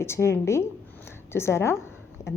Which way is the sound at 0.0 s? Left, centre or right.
Left.